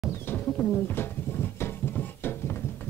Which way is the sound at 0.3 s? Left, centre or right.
Left.